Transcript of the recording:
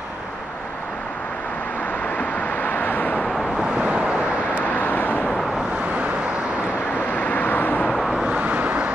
(no speech)